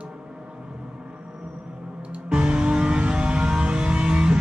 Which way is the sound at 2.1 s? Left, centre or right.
Right.